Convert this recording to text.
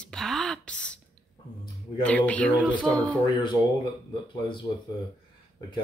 Pups. We got a little girl just under 4 years old that plays with the